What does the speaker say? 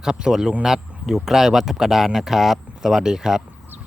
ครับสวนลุงนัทอยู่ใกล้วัดทับกระดานนะครับ สวัสดีครับ